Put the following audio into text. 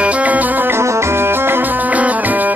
(no speech)